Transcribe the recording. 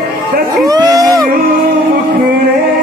तकते हैं यूं मुखड़े।